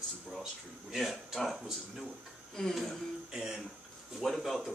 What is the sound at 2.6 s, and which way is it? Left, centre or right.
Speech, centre.